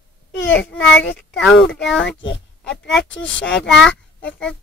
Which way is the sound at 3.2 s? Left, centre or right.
Left.